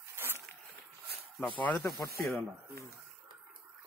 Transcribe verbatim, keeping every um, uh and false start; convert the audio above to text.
പഴുത്ത് പൊട്ടിയതുണ്ടോ?